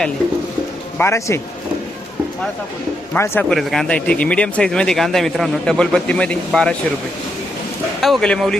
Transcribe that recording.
आले 1200. माळसाकुऱ्याचा कांदा आहे. ठीक आहे. मीडियम साईजमध्ये कांदा आहे मित्रांनो, डबल पत्तीमध्ये 1200 रुपये. काय हो गेले माऊली?